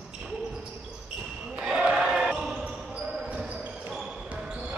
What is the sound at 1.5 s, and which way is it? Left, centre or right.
Basketball bounce, centre.